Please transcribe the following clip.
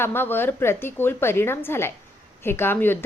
कामावर प्रतिकूल परिणाम झालाय. हे काम युद्ध.